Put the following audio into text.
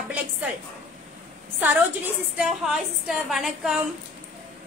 XXL. Sarojini sister, hi sister, வணக்கம்.